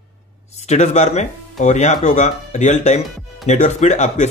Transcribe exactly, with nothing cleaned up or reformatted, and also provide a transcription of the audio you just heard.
Status bar में, और यहाँ पे होगा real time network speed, आपको।